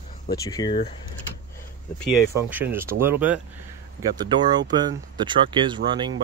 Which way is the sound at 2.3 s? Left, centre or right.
Centre.